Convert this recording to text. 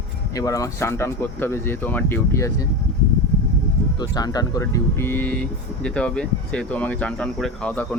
এবার আমাকে স্নান টান করতে হবে, যেহেতু আমার ডিউটি আছে। তো চান টান করে ডিউটি যেতে হবে, সেহেতু আমাকে চান টান করে খাওয়া দাওয়া করে।